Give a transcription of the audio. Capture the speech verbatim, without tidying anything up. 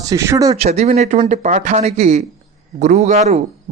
శిష్యుడు చదివినటువంటి పాఠానికి గురువుగారు.